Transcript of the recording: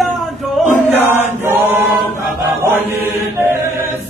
Umlando ngabaholi.